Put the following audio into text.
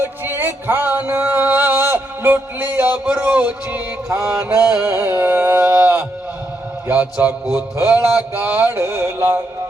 ची खान, लुटली अब्रूची खान, याचा कोथळा काढला.